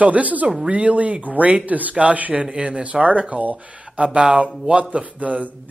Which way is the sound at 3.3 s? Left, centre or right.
Right.